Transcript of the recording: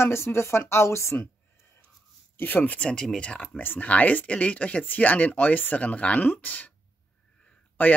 Müssen wir von außen die 5 cm abmessen. Heißt, ihr legt euch jetzt hier an den äußeren Rand euer